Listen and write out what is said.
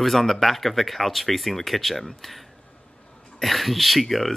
It was on the back of the couch facing the kitchen. And she goes,